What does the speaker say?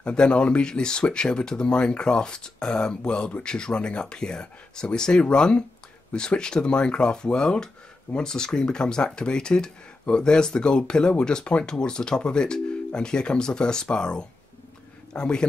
And then I'll immediately switch over to the Minecraft world, which is running up here. So we say run, we switch to the Minecraft world, and once the screen becomes activated, well, there's the gold pillar. We'll just point towards the top of it, and here comes the first spiral. And we can